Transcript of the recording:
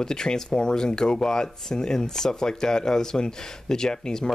With the Transformers and GoBots and stuff like that. This one, the Japanese